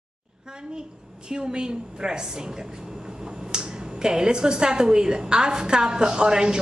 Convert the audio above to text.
Honey cumin dressing. Okay, let's go start with half cup orange.